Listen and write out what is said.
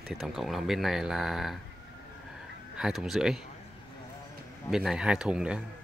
Thì tổng cộng là bên này là 2 thùng rưỡi, bên này 2 thùng nữa.